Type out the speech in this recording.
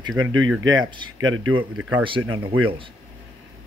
If you're going to do your gaps, you got to do it with the car sitting on the wheels.